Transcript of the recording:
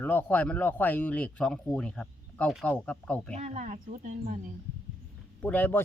รอคอยมันรอคอยอยู่เลขสองคู่นี่ครับ99กับ98 มาล่าสุดนั่นมาเนี่ย ผู้ใดบ่